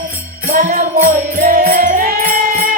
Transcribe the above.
मन मोहिले रे.